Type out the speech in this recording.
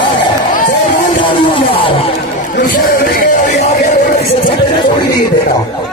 जोरदार तालियां यार। नौशहरे विरके वाली आ गया, तो इसे छठे ने थोड़ी नहीं देता।